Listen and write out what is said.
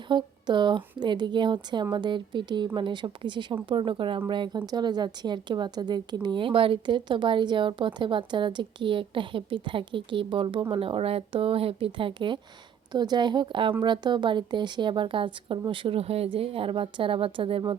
হোক, তো এদিকে হচ্ছে আমাদের পিটি মানে সব কিছু সম্পূর্ণ করে আমরা এখন চলে যাচ্ছি আর কি বাচ্চাদেরকে নিয়ে বাড়িতে। তো বাড়ি যাওয়ার পথে বাচ্চারা যে কি একটা হ্যাপি থাকে কি বলবো, মানে ওরা এত হ্যাপি থাকে। তো যাই হোক, আমরা তো বাড়িতে এসে আবার কাজকর্ম শুরু হয়ে যায়, আর বাচ্চারা বাচ্চাদের মতো।